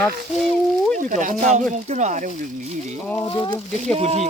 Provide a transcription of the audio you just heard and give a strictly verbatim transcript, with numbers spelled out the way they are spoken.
โอ้ยมีดอกงามๆเลย จุดว่าเดี๋ยวหนึ่งนี่ดิ อ๋อเดี๋ยวเดี๋ยวเดี๋ยวเคลียร์พื้นที่